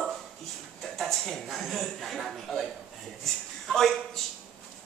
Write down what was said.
That's him, not me. Not me. I like Oh, wait.